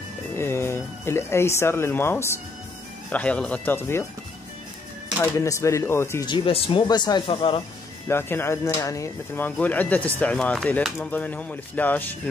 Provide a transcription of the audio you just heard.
الأيسر للماوس راح يغلق التطبيق. هاي بالنسبة لل OTG، بس مو بس هاي الفقرة، لكن عندنا يعني مثل ما نقول عدة استعمالات له، من ضمنهم الفلاش.